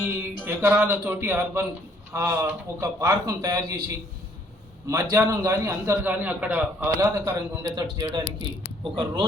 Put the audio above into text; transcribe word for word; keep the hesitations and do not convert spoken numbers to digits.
ఎకరాలతోటి urban ఆ ఒక పార్కును తయారు చేసి మధ్యాహ్నం కానీ అందరు కానీ అక్కడ ఆహ్లాదకరంగా ఉండేటట్టు చేయడానికి ఒక రోజు.